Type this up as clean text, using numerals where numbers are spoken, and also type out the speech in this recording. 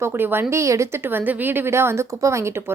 போகக்கூடிய வண்டியை எடுத்துகிட்டு வந்து வீடு வீடாக வந்து குப்பை வாங்கிட்டு போகிறாங்க.